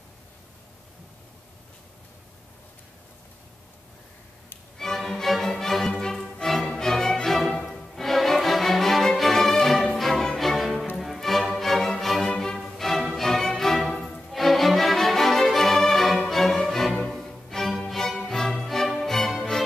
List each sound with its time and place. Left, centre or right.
4.7 s music: centre
6.4 s music: centre
16.9 s music: centre
17.2 s music: centre